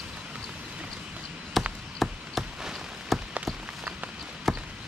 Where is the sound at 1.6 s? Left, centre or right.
Centre.